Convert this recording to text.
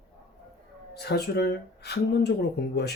사주를 학문적으로 공부하시.